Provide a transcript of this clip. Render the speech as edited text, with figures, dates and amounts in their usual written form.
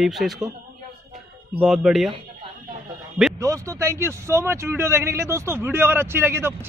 से इसको बहुत बढ़िया। दोस्तों thank you so much video देखने के लिए। दोस्तों वीडियो अगर अच्छी लगी तो।